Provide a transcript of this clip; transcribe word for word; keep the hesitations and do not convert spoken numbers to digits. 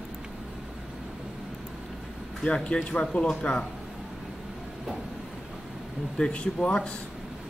E aqui a gente vai colocar um text box.